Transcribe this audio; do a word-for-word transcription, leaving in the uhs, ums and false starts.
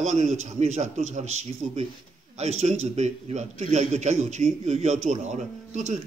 湾的那个场面上都是他的媳妇辈，还有孙子辈，对吧？最近还有一个蒋友青又又要坐牢了，都是。